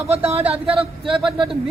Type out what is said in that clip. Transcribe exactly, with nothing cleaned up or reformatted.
అబద్ధం ఆడి అధికారం చేపట్టినట్టు.